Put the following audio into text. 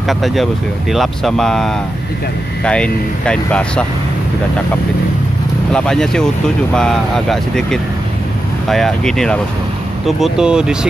Kat aja bosku, dilap sama kain basah, sudah cakep ini. Kelapanya sih utuh, cuma agak sedikit kayak gini lah bosku. Itu butuh.